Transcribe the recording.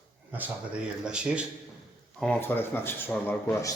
Məsafədə yerləşir. Hamam tualetin aksesuarları quraşdırılıb.